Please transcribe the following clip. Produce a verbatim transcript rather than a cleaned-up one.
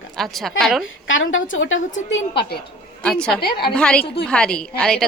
আচ্ছা, কারণ? কারণটা হচ্ছে ওটা হচ্ছে তিন পাটের, তিন আচ্ছা, পাটের আর এটা ভারী হচ্ছে দুই পাটের। হ্যাঁ, ভারী, আর এটা।